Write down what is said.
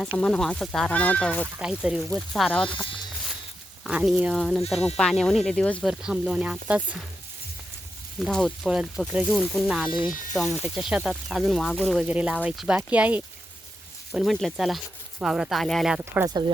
असं म्हणावं असा चारा नव्हता होत, काहीतरी उगाच चारा होता. आणि नंतर मग पाण्यावर नेले, दिवसभर थांबलो आणि आत्ताच धावत पळत बकरं घेऊन पुन्हा आलो आहे टोमॅटोच्या शेतात. अजून वाघूर वगैरे लावायची बाकी आहे, पण म्हटलं चला वावरात आल्या आल्या आता थोडासा वेळ.